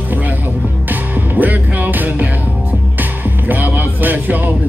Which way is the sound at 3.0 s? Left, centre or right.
Right.